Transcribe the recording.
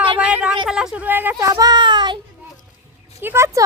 অভয়ের রং খেলা শুরু হয়ে গেছে। অভয় কি করছো?